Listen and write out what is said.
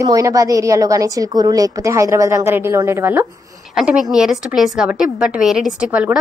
మోయినాబాద్ ఏరియాలో కానీ చిలుకూరు లేకపోతే హైదరాబాద్ రంగారెడ్డిలో ఉండే వాళ్ళు అంటే మీకు నియరెస్ట్ ప్లేస్ కాబట్టి, బట్ వేరే డిస్టిక్ వాళ్ళు కూడా.